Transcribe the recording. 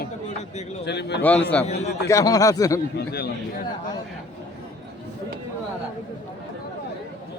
ওয়ালাইকুম আসসালাম। কেমন আছেন?